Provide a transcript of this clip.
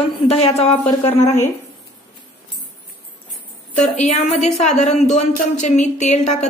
दह्याचा वापर करणार आहे. तर यामध्ये साधारण 2 चमचे मी तेल टाकत.